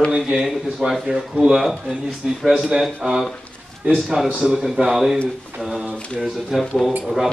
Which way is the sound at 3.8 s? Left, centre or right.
Right.